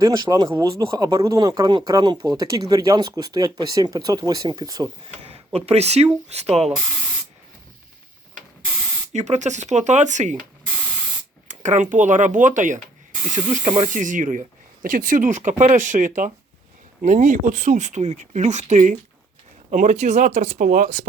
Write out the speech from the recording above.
Один шланг воздуха, оборудовано краном пола. Такі, як в Бердянську, стоять по 7500, 8500. От присів, встала. І в процес експлуатації кран пола работає, і сидушка амортизує. Значить, сидушка перешита, на ній відсутствують люфти, амортизатор.